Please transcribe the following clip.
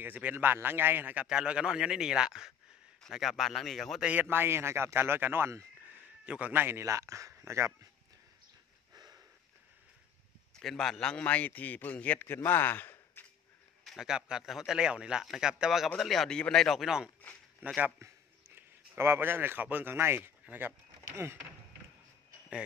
ก็สิเป็นบ้านหลังใหญ่นะครับ จารย์ลอยก็นอนอยู่ในนี่ละนะครับ บ้านหลังนี้ก็หัวแต่เฮ็ดใหม่นะครับ จารย์ลอยก็นอนอยู่ข้างในนี่ละนะครับ เป็นบ้านหลังใหม่ที่เพิ่งเฮ็ดขึ้นมานะครับ ก็แต่หัวแต่แล้วนี่ละนะครับ แต่ว่าก็บ่ทันแล้วดีปานใดดอกพี่น้องนะครับ ก็ว่าบ่ทันได้เข้าเบิ่งข้างในนะครับ